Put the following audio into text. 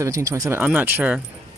1727. I'm not sure.